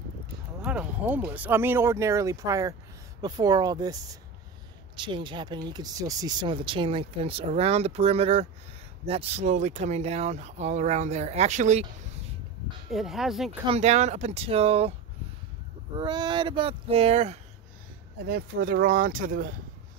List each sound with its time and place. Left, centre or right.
0.6 s speech: centre; by 11.9 s right
12.9 s speech: centre
13.5 s speech: right
16.0 s speech: centre
18.2 s speech: right